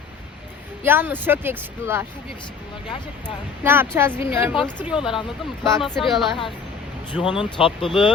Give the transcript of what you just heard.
Yalnız çok yakışıklılar. Çok yakışıklılar gerçekten. Ne yapacağız bilmiyorum. Hani baktırıyorlar, anladın mı? Tanımasan Baktırıyorlar. bakarsın. Juho'nun tatlılığı.